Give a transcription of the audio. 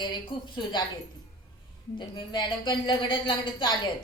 खूप सूज आली होती. तर मी मॅडमकडे लगडत लगडत आले होते.